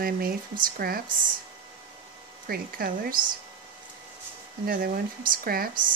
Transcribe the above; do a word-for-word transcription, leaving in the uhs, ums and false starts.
I made from scraps. Pretty colors. Another one from scraps.